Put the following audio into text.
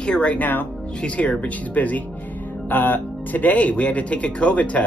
Here right now. She's here, but she's busy. Today, we had to take a COVID test.